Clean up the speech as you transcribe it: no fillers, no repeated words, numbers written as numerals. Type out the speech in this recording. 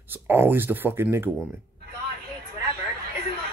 It's always the fucking nigga woman. God hates whatever isn't the